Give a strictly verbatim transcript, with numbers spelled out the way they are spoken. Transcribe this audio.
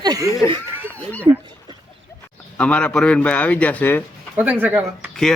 અમારા પરવીનભાઈ આવી જશે. પતંગ ચગાવવા. ખીર.